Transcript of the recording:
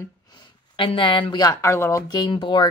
And then we got our little game board.